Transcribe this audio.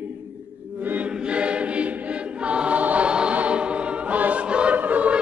Îngerii cântau, păstori.